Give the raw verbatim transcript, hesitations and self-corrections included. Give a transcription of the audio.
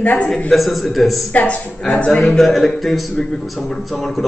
That's In that sense, it is. That's true. That's very And then in the electives, we, we could, someone, someone could.